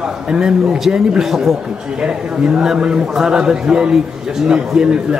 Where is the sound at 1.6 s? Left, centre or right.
Centre.